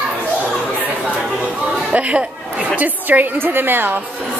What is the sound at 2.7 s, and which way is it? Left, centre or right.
A woman's voice, right.